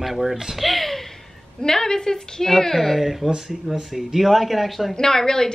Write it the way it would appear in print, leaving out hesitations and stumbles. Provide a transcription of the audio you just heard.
My words. No, this is cute. Okay, we'll see. We'll see. Do you like it actually? No, I really